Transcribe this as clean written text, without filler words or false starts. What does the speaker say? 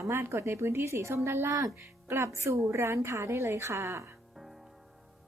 มารถกดในพื้นที่สีส้มด้านล่าง กลับสู่ร้านค้าได้เลยค่ะ